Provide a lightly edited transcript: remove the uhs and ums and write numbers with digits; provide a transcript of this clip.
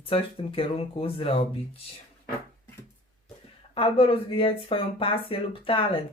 Coś w tym kierunku zrobić. Albo rozwijać swoją pasję lub talent.